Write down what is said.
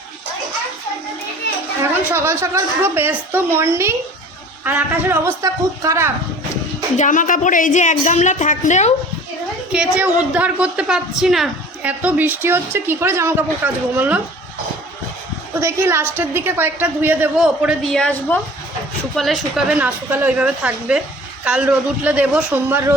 এখন সকাল সকাল পুরো ব্যস্ত মর্নিং, আর আকাশের অবস্থা খুব খারাপ। জামা কাপড় এই যে এক গামলা থাকলেও কেচে উদ্ধার করতে পারছি না, এত বৃষ্টি হচ্ছে, কি করে জামা কাপড় কাচবো বলো তো? দেখি লাস্টের দিকে কয়েকটা ধুয়ে দেবো, ওপরে দিয়ে আসবো, শুকালে শুকাবে, না শুকালে ওইভাবে থাকবে। কাল রোদ উঠলে দেবো, সোমবার রোদ।